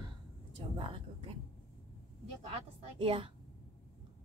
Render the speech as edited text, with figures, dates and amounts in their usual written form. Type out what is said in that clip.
Coba lakukan. Dia ke atas lagi. Iya.